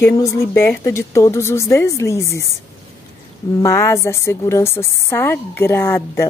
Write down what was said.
Que nos liberta de todos os deslizes. Mas a segurança sagrada.